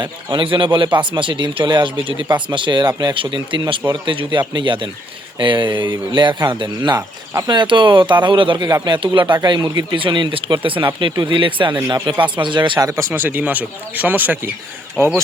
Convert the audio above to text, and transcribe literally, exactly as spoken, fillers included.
অনেকজনে বলে পাঁচ মাসে ডিম চলে আসবে, যদি পাঁচ মাসের আপনি একশো দিন তিন মাস পরতে যদি আপনি ইয়া দেন, লেয়ার খানা দেন না, আপনার এত তাড়াহুড়া দরকার কি? আপনি এতগুলো টাকা এই মুরগির পিছনে ইনভেস্ট করতেছেন, আপনি একটু রিল্যাক্সে আনেন না। আপনি পাঁচ মাসের জায়গায় সাড়ে পাঁচ মাসে ডিম আসুক, সমস্যা কি? অবশ্যই।